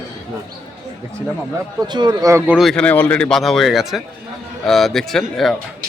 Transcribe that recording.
দেখছিলাম আমরা প্রচুর গরু এখানে অলরেডি বাঁধা হয়ে গেছে। দেখছেন।